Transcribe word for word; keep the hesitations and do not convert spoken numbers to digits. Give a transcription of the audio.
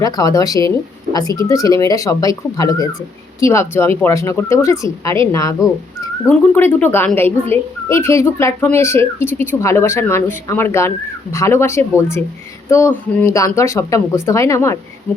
খাওয়া দাওয়া সেরে নিই। আজকে কিন্তু ছেলেমেয়েরা সবাই খুব ভালো খেলছে। কী ভাবছো আমি পড়াশোনা করতে বসেছি? আরে না গো, গুনগুন করে দুটো গান গাই বুঝলে। এই ফেসবুক প্ল্যাটফর্মে এসে কিছু কিছু ভালোবাসার মানুষ আমার গান ভালোবাসে বলছে, তো গান তো আর সবটা মুখস্থ হয় না আমার।